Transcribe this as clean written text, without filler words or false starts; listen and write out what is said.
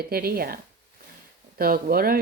Bacteria. The water.